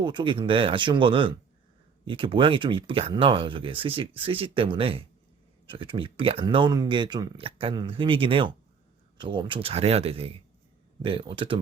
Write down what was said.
쪽이 근데 아쉬운 거는 이렇게 모양이 좀 이쁘게 안 나와요. 저게 스시 때문에 저게 좀 이쁘게 안 나오는 게 좀 약간 흠이긴 해요. 저거 엄청 잘해야 돼, 되게. 근데 어쨌든.